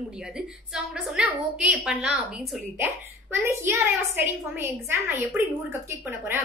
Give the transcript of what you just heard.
முடியாது. ஸோ அவங்கள்ட்ட சொன்னேன், ஓகே பண்ணலாம் அப்படின்னு சொல்லிட்டேன். வந்து here I was studying for my exam. நான் எப்படி 100 கப் கேக் பண்ண போறேன்?